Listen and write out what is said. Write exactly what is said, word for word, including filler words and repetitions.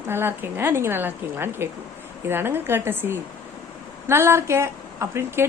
நல்லா இருக்கேங்க, நீங்கள் நல்லா இருக்கீங்களான்னு கேட்கணும். இதானங்க கர்டசி. நல்லா இருக்கேன் அப்படின்னு கேட்டு.